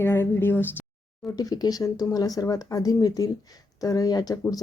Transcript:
येणाऱ्या व्हिडिओजचे नोटिफिकेशन तुम्हाला सर्वात आधी मिळतील. तर याच्या पुढचा.